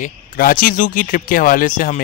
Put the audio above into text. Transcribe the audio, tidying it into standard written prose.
Karachi zoo की trip के हवाले से हम।